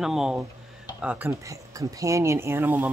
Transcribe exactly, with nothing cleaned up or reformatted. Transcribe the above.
Animal, uh, comp- companion animal.